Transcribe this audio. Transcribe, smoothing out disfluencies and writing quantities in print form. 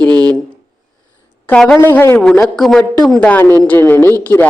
கவலைகள் உனக்கு மட்டும்தான் என்று நினைக்கிறாய்.